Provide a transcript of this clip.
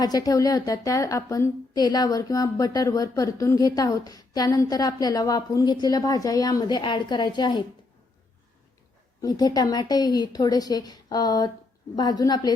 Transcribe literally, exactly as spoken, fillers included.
भाज्या ठेवल्या होत्या त्या आपण तेलावर किंवा बटरवर परतून घेत आहोत. त्यानंतर आपल्याला वाफवून घेतलेल्या भाज्या यामध्ये ॲड करायच्या आहेत. इथे टमॅटोही थोडेसे भाजून आपले.